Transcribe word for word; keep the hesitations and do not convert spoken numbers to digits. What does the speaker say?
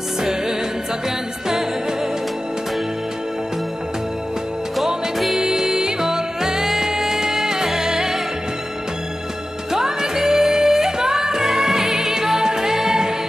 Senza piagnistei, come ti vorrei, come ti vorrei, vorrei.